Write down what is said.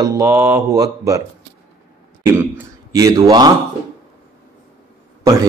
अल्लाहु अकबर। ये दुआ पढ़े।